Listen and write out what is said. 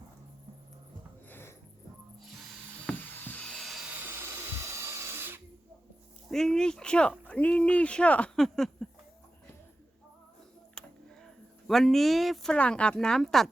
นี่นี่เชอะนี่นี่เชอะ วันนี้ฝรั่งอาบน้ำตัด